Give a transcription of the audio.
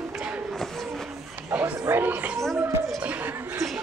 I wasn't ready.